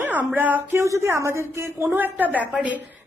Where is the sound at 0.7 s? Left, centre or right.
Right.